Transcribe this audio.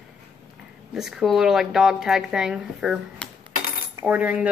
This cool little like dog tag thing for ordering